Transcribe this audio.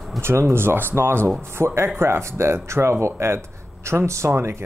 Continuando no exhaust nozzle, for aircraft that travel at transonic.